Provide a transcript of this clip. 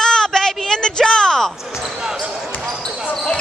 Baby, in the jaw.